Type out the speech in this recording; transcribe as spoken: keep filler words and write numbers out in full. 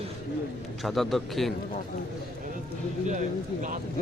সদর দক্ষিণ।